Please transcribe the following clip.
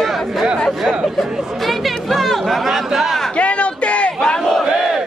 Quem tem flow? Vai matar! Quem não tem? Vai morrer!